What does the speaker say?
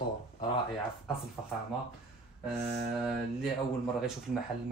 رائعة في قصر الفخامة. اللي أول مرة غيشوف المحل.